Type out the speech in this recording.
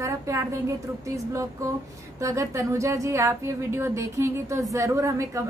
सारा प्यार देंगे तृप्ति's ब्लॉग को। तो अगर तनुजा जी आप ये वीडियो देखेंगी तो ज़रूर हमें।